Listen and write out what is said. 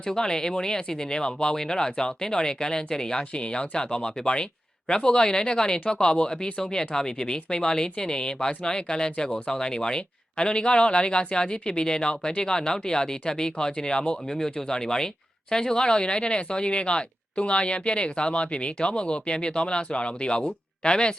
ချိုကလည်းအီမိုရင်ရဲ့အစီအစဉ်ထဲမှာမပါဝင်တော့တာကြောင့်သင့်တော်တဲ့ကမ်းလှမ်းချက်တွေရရှိရင်ရောင်းချသွားမှာဖြစ်ပါတယ်။ Rashford က United ကနေထွက်ခွာဖို့အပြီးဆုံးဖြတ်ထားပြီဖြစ်ပြီးစပိန်မှာလေ့ကျင့်နေရင်းဘာစီလိုနာရဲ့ကမ်းလှမ်းချက်ကိုစောင့်ဆိုင်းနေပါတယ်။အန်တိုနီကတော့လာလီဂါဆရာကြီးဖြစ်ပြီးတဲ့နောက်ဘက်တစ်ကနောက်တရာသီထပ်ပြီးခေါ်ချင်နေတာမို့အမျိုးမျိုးစူးစမ်းနေပါတယ်။ဆန်ချိုကတော့ United နဲ့အစောကြီးကသူငါရန်ပြတ်တဲ့ကစားသမားဖြစ်ပြီးဒေါ့မွန်ကိုပြန်ဖြစ်သွားမလားဆိုတာတော့မသိပါဘူး။ဒါပေမဲ့